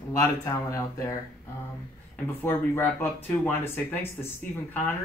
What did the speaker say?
A lot of talent out there. And before we wrap up, too, want to say thanks to Stephen Conry.